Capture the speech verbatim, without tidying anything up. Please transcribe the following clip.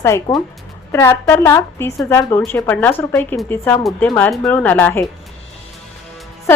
एकूण त्र्याहत्तर लाख तीस हजार दोनशे पन्नास रुपये किमतीचा मुद्देमाल मिळून आला आहे.